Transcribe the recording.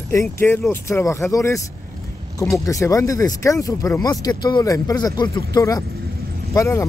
En que los trabajadores como que se van de descanso, pero más que todo la empresa constructora para la